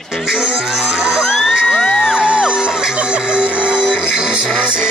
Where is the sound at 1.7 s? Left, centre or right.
Centre.